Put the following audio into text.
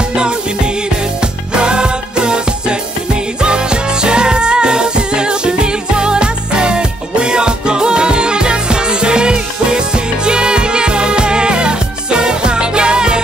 Know you need it. Brother said he needs it. Sister said she needs it. We are gonna need it someday. We seem to lose our way. So how about